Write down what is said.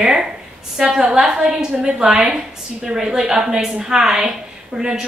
Step that left leg into the midline, sweep the right leg up nice and high. We're gonna